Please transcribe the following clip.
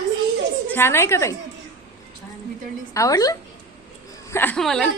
छान आहे का ताई? आवडलं मला.